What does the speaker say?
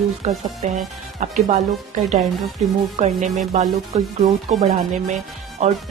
Use कर सकते हैं आपके बालों का डैंड्रफ रिमूव करने में, बालों की ग्रोथ को बढ़ाने में और।